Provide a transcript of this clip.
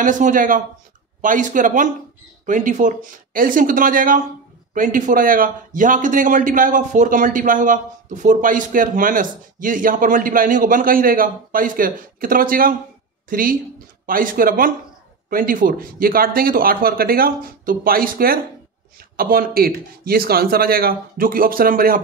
Minus हो जाएगा pi square upon 24। LCM कितना आ जाएगा, 24 आ जाएगा। यहाँ कितने का मल्टीप्लाई होगा, 4 का मल्टीप्लाई होगा, तो 4 pi square minus ये यहाँ पर मल्टीप्लाई नहीं होगा, 1 का ही रहेगा, पाई स्क्वायर कितना बचेगा, 3 pi square upon 24। ये काट देंगे तो 8 बार कटेगा, तो pi square upon 8, ये इसका आंसर आ जाएगा, जो कि ऑप्शन नंबर यहाँ।